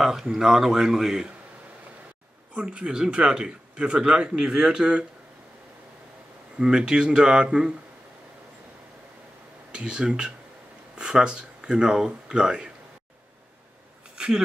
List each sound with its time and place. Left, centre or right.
0.0 s speech: centre
2.5 s speech: centre
6.6 s speech: centre
9.7 s speech: centre
14.1 s a sound: centre